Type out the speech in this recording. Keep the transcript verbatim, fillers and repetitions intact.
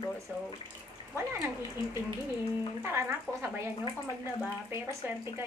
So, wala nang iintindihin. Tara na po, sabayan nyo ako maglaba. Pero swerte kayo.